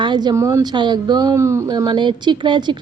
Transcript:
যে মন চায় একদম মানে চিকড়ায়।